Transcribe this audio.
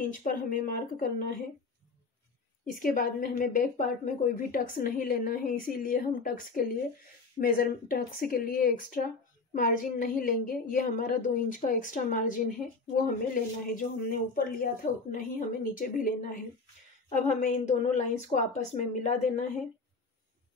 Inch पर हमें mark करना है। इसके बाद में हमें बैक पार्ट में कोई भी टक्स नहीं लेना है, इसीलिए हम टक्स के लिए एक्स्ट्रा मार्जिन नहीं लेंगे। ये हमारा 2 इंच का एक्स्ट्रा मार्जिन है, वो हमें लेना है। जो हमने ऊपर लिया था उतना ही हमें नीचे भी लेना है। अब हमें इन दोनों लाइंस को आपस में मिला देना है।